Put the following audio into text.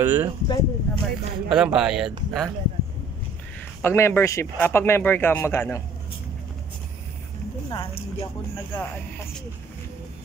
Pwede naman. Walang bayad. Ha? Pag membership, pag member ka, magkano? Nandun na, hindi ako nag-ano kasi.